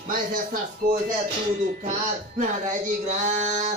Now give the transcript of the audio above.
Mas essas coisas é tudo caro, nada é de graça.